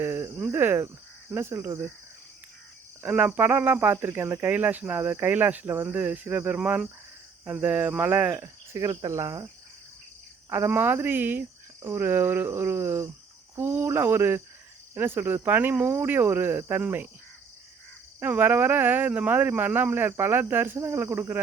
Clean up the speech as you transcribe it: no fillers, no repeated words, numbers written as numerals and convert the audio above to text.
இந்த என்ன சொல்கிறது, நான் படம்லாம் பார்த்துருக்கேன். அந்த கைலாஷ்நாதர், கைலாஷில் வந்து சிவபெருமான் அந்த மலை சிகரத்தெல்லாம் அதை மாதிரி ஒரு ஒரு ஒரு கூலாக ஒரு என்ன சொல்கிறது, பனி மூடிய ஒரு தன்மை. வர வர இந்த மாதிரி அண்ணாமலையார் பல தரிசனங்களை கொடுக்குறாரு.